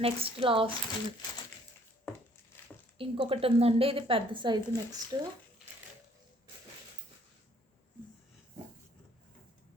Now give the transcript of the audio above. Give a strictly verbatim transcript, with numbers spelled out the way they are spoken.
Next last ఇంకొకటి ఉందండి, ఇది పెద్ద సైజు. నెక్స్ట్.